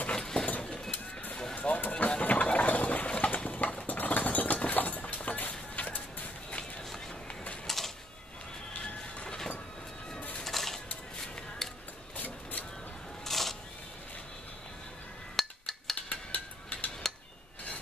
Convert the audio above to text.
Bóng.